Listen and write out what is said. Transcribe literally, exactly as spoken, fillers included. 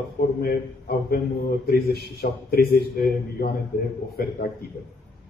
Platforme avem treizeci și șapte, treizeci de milioane de oferte active.